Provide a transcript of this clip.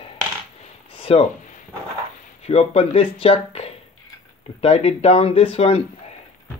So if you open this chuck to tighten it down, this one.